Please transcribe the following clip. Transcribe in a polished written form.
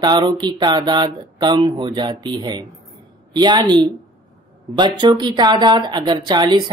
तारों की तादाद कम हो जाती है। यानी बच्चों की तादाद अगर 40।